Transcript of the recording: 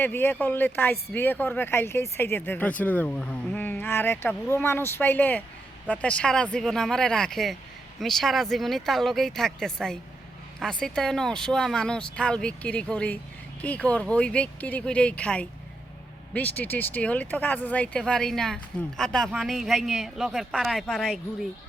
বিয়ে করলে তাই বিয়ে করবে, কালকেই ছাইড়ে দেবে। কাল ছেড়ে দেবো, হ্যাঁ। আর একটা বুড়ো মানুষ পাইলে যাতে সারা জীবন আমারে রাখে, আমি সারা জীবনই তার লগেই থাকতে চাই। আছি তো এন অসুয়া মানুষ, থাল বিক্রি করি, কি করবো, ওই বিক্রি করেই খাই। বৃষ্টি টিষ্টি হলে তো কাজে যাইতে পারি না, কাদা পানি ভেঙে লোকের পাড়ায় পাড়ায় ঘুরি।